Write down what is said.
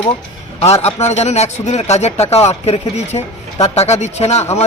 আর আপনারা জানেন 100 দিনের কাজের টাকাও আটকে রেখে দিয়েছে, তার টাকা দিচ্ছে না।